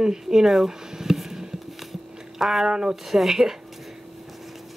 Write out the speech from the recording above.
You know, I don't know what to say.